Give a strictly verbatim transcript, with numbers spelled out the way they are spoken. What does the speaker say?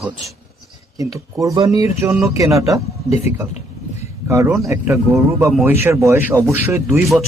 কিন্তু কোরবানির জন্য কেনাটা ডিফিকাল্ট, কারণ একটা গরু বা মহিষের বয়স অবশ্যই দুই বছর।